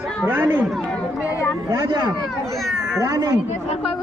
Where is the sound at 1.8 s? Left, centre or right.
Right.